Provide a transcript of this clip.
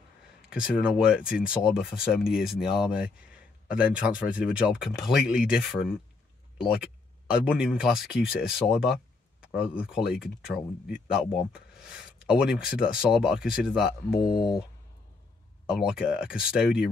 Considering I worked in cyber for so many years in the army and then transferred to do a job completely different. Like, I wouldn't even class QSIT as cyber, the quality control, that one. I wouldn't even consider that cyber. I consider that more of like a custodian.